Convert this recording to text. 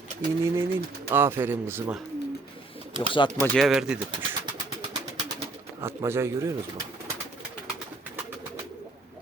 İn in in in. Aferin kızıma. Yoksa atmacaya verdiydi kuş. Atmacayı görüyorsunuz mu?